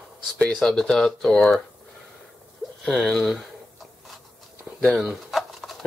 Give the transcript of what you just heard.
Space habitat, and then.